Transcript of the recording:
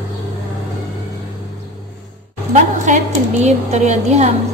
بعد ما خيطت البيه بالطريقة دي هعمل.